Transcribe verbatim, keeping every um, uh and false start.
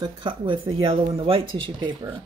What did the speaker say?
the cut with the yellow and the white tissue paper.